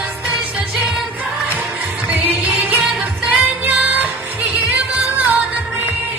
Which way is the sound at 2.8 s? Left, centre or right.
Right.